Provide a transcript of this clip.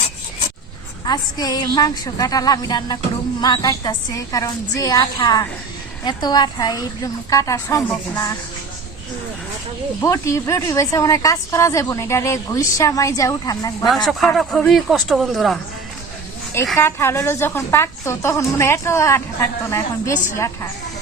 আজকে এই মাংস কাটাল আমি রান্না করুম, মা কাটতাছে, কারণ যে আঠা, এত আঠা এই কাটা সম্ভব না। বটি বটি বেছে মনে হয় কাজ করা যাবো না, এটা রে ঘুষা মাইজা উঠান না। মাংস খাওয়াটা খুবই কষ্ট বন্ধুরা। এই কাঁঠাল হলো যখন পাকতো তখন মনে হয় এত আঠা থাকতো না, এখন বেশি আঠা।